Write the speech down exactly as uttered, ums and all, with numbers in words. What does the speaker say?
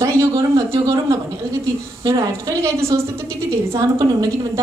दाइ यो गरौँ न, त्यो गरौँ न भन्ने अलिकति मेरो ह्याबिट। कहिले काहीँ त सोच्थेँ, त्यो त्यति धेरै सानो पनि हुन्न, किनभने।